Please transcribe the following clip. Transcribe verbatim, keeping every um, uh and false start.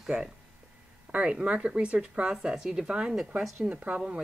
Good. All right, market research process. You define the question, the problem, or